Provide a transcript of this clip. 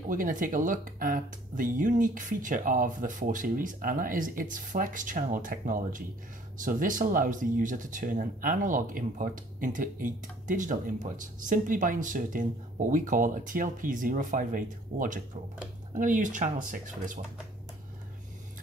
We're going to take a look at the unique feature of the 4 Series, and that is its FlexChannel technology. So this allows the user to turn an analog input into 8 digital inputs simply by inserting what we call a TLP058 logic probe. I'm going to use channel 6 for this one.